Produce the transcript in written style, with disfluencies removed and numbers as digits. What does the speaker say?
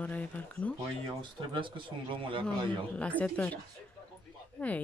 Oră e parcă, nu? Păi o să trebuiască să umblăm o leacă la el. La setări. Ei.